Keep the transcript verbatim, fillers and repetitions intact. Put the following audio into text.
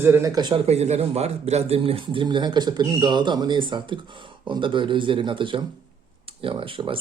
Üzerine kaşar peynirlerim var. Biraz dilimle, dilimlenen kaşar peynirim dağıldı ama neyse artık. Onu da böyle üzerine atacağım. Yavaş yavaş.